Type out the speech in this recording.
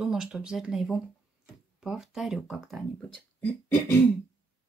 Думаю, что обязательно его повторю когда-нибудь.